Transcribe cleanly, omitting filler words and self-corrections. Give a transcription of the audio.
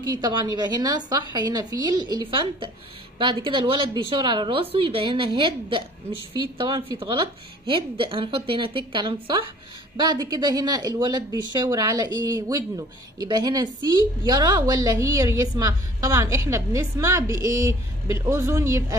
طبعا يبقى هنا صح، هنا فيل elephant. بعد كده الولد بيشاور على راسه، يبقى هنا head مش feet، طبعا feet غلط، head، هنحط هنا tick علامة صح. بعد كده هنا الولد بيشاور على إيه؟ ودنه، يبقى هنا see يرى ولا hear يسمع؟ طبعا إحنا بنسمع بايه؟ بالاذن، يبقى.